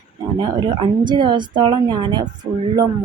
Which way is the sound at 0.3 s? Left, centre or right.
Centre.